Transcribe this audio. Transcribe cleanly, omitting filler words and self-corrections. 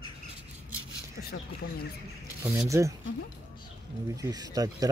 Po środku pomiędzy. Pomiędzy? Mhm. Widzisz, tak.